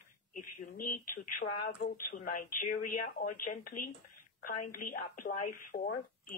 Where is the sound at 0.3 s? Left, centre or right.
Left.